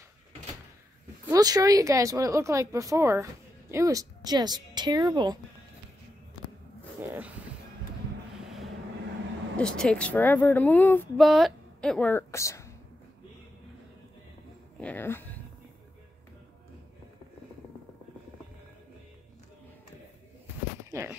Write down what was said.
We'll show you guys what it looked like before. It was just terrible. Yeah. This takes forever to move, but it works. There. There.